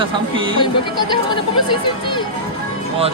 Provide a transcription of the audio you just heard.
3피. 과연 몇 개까지 한 번에 뽑을 수 있을지. 좋아.